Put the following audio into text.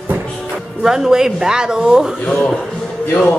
Runway battle. Yo, yo.